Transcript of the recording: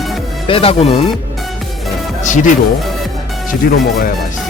빼다고는 지리로 먹어야 맛있어요.